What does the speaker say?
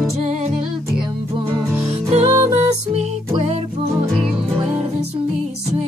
En el tiempo, tomas mi cuerpo y muerdes mi sueño.